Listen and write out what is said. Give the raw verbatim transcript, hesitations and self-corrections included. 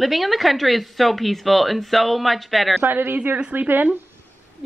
Living in the country is so peaceful and so much better. Find it easier to sleep in?